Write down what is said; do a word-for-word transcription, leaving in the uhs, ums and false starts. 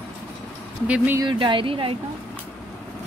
Give me your diary right now.